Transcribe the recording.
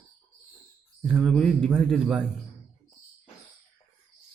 এটা আমরা করি ডিভাইডেড বাই।